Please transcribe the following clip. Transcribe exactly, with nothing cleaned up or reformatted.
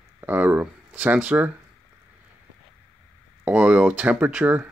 uh, sensor, oil temperature.